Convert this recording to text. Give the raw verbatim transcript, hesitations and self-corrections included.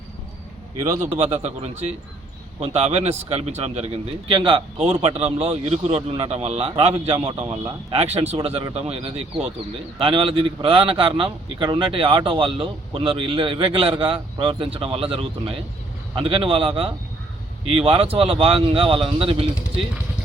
ఈరోజు భద్రత గురించి కొంత అవేర్నెస్ కల్పించడం జరిగింది. ముఖ్యంగా కోవూరు పట్టణంలో ఇరుకు రోడ్లు ఉండటం వల్ల, ట్రాఫిక్ జామ్ అవటం వల్ల యాక్సిడెంట్స్ కూడా జరగటం అనేది ఎక్కువ అవుతుంది. దానివల్ల దీనికి ప్రధాన కారణం ఇక్కడ ఉన్నటి ఆటో వాళ్ళు కొందరు ఇర్రెగ్యులర్ గా ప్రవర్తించడం వల్ల జరుగుతున్నాయి. అందుకని వాళ్ళగా ఈ వారోత్సవాల భాగంగా వాళ్ళందరినీ పిలిచి.